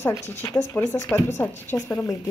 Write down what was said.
Salchichitas, por estas 4 salchichas fueron